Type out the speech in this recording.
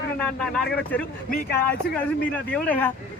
నాన్నగారు వచ్చారు. మీకు కలిసి కలిసి మీరు నా దేవుడయ్యా.